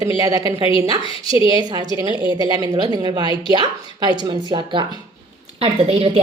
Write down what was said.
ഇല്ലാതാക്കാൻ കഴിയുന്ന ശരിയായ സാഹചര്യങ്ങൾ ഏതെല്ലാം എന്നുള്ളത് നിങ്ങൾ വായിക്കുക, വായിച്ച് മനസ്സിലാക്കുക. അടുത്തത്.